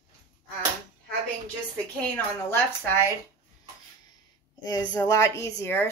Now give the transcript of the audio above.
Having just the cane on the left side is a lot easier.